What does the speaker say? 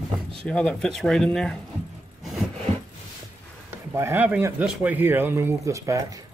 See how that fits right in there? And by having it this way here, let me move this back.